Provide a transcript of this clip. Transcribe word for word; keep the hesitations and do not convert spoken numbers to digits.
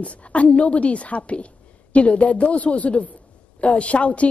And nobody is happy. You know, there are those who are sort of uh, shouting.